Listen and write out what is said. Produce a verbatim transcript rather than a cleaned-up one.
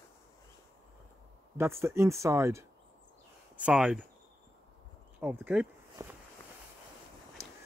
That's the inside side of the cape.